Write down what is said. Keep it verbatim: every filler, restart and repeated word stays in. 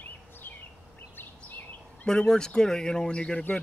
But it works good, you know, when you get a good